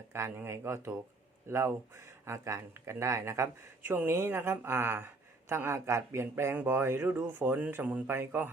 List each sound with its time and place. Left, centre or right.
0.1 s a woman's voice: right